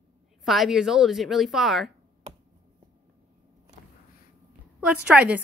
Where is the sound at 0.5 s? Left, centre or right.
Centre.